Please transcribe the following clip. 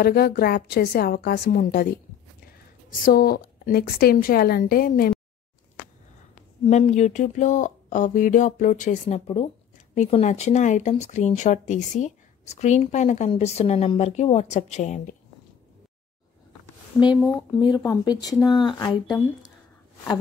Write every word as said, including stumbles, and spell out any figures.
త్వరగా గ్రాబ్ చేసే అవకాశం ఉంటుంది. సో నెక్స్ట్ ఏం చేయాలంటే, మేము మేము యూట్యూబ్లో వీడియో అప్లోడ్ చేసినప్పుడు మీకు నచ్చిన item screen shot తీసి స్క్రీన్ పైన కనిపిస్తున్న నెంబర్కి వాట్సాప్ చేయండి. మేము మీరు పంపించిన ఐటెం.